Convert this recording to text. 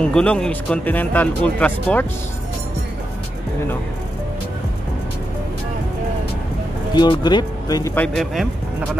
Yung gulong is Continental Ultra Sports. You know. Pure grip 25 mm.